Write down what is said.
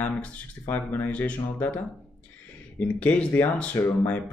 Dynamics 365 organizational data? In case the answer on my